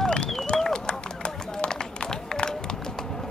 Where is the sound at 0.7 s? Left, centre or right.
Left.